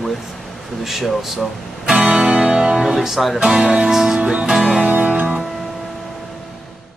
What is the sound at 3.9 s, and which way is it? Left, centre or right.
Music, centre.